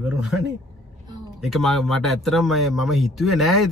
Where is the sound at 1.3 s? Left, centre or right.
Centre.